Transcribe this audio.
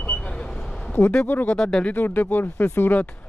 उदयपुर रुका था, दिल्ली टू उदयपुर, फिर सूरत।